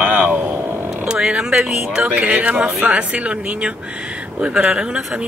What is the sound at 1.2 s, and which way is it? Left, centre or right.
Speech, centre.